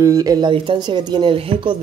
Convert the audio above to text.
La distancia que tiene el gecko.